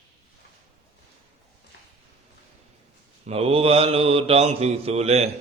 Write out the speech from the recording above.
မအိုပါလို့တောင်းသူဆိုလဲ။